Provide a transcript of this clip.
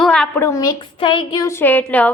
આપણું મિક્સ થઈ ગયું છે એટલે.